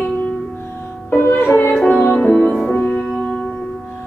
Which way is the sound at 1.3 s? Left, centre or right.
Left.